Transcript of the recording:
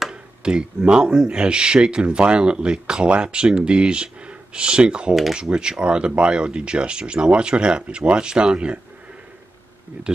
The mountain has shaken violently, collapsing these sinkholes, which are the biodigesters. Now watch what happens. Watch down here. The